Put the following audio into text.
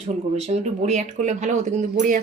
ঝোল করবো। সঙ্গে একটু বড়ি অ্যাড করলে ভালো হতো, কিন্তু বড়ি।